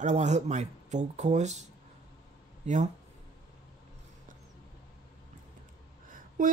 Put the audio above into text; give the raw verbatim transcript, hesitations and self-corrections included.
I don't wanna hurt my vocal cords, you know?